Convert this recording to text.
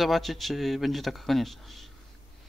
Zobaczyć, czy będzie taka konieczność.